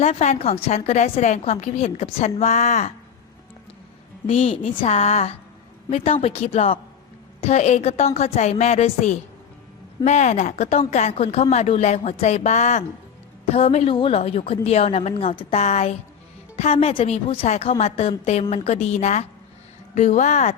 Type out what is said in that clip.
และแฟนของฉันก็ได้แสดงความคิดเห็นกับฉันว่า นี่นิชา ไม่ต้องไปคิดหรอก เธอเองก็ต้องเข้าใจแม่ด้วยสิ แม่น่ะก็ต้องการคนเข้ามาดูแลหัวใจบ้าง เธอไม่รู้เหรออยู่คนเดียวน่ะมันเหงาจะตาย ถ้าแม่จะมีผู้ชายเข้ามาเติมเต็มมันก็ดีนะ หรือว่า